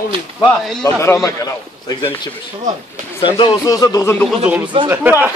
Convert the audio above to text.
Bak. Bak, gel. 82 bir. Sen de olsa olsa 99 doğumlusun sen.